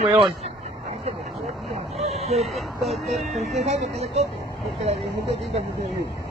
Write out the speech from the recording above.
Weón. Pero usted sabe por qué le copia, porque la gente aquí va a ser.